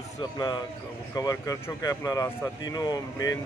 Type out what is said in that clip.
अपना कवर कर चुका है अपना रास्ता। तीनों मेन।